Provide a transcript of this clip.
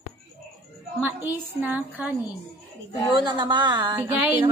Mais na kanin. Yun na naman. Bigay.